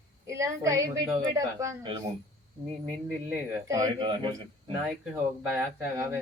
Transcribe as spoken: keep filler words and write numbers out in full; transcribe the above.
ಇಲ್ಲ ಕೈ ಬಿಟ್ಬಿಡಪ್ಪ. ಎಲ್ಲಿ ಮುಂದೆ? ನಿಂದ ಇಲ್ಲ ಈಗ. ಆಯ್ತು, ಹೇಳ್ತೀನಿ. ನಾ ಈ ಕಡೆ ಹೋಗ್ ಬ್ಯಾಕ್.